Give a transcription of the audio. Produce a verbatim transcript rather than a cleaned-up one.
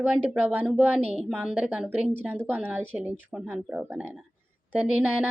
అటువంటి ప్రభు అనుభవాన్ని మా అందరికి అనుగ్రహించినందుకు వందనాలు చెల్లించుకుంటున్నాను ప్రభు నాయన. తండ్రి నాయన.